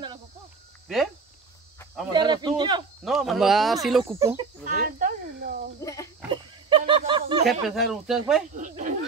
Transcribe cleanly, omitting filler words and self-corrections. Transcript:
¿Bien? ¿Se arrepintió? No, Ah, sí lo ocupó. Ah, entonces no. ¿Qué pensaron ustedes, pues?